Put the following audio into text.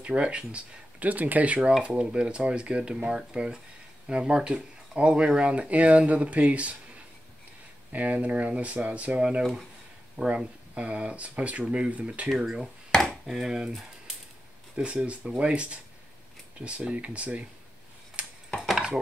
Directions. But just in case you're off a little bit, it's always good to mark both. And I've marked it all the way around the end of the piece and then around this side, so I know where I'm supposed to remove the material. And this is the waist, just so you can see. So what